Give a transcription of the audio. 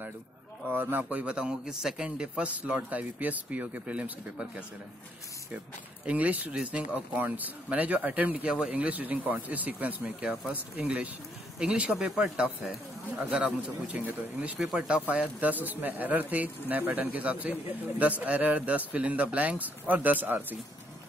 और मैं आपको ये बताऊंगा कि second day first slot का IBPS PO के प्रीलिम्स के पेपर कैसे रहे। इंग्लिश, रीजनिंग और क्वांट्स, मैंने जो अटेम्प्ट किया वो English, reasoning, quants इस सीक्वेंस में किया। First English, English का पेपर टफ है, अगर आप मुझसे पूछेंगे तो English paper tough आया। 10 उसमें एरर थे नए पैटर्न के हिसाब से, 10 error, 10 fill in the blanks और 10 RC।